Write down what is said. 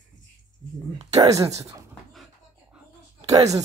Кај е зрнцето? Кај е зрнцето?